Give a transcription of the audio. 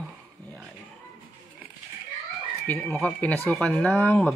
Ayan. Mukhang pinasukan ng